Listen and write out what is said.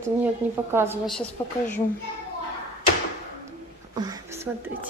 Нет, не показывала. Сейчас покажу. Ой, посмотрите.